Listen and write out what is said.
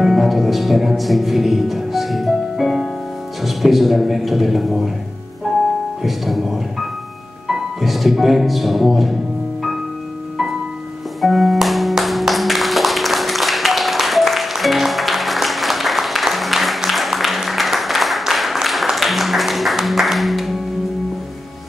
Animato da speranza infinita, sì, sospeso dal vento dell'amore, questo amore, questo immenso amore.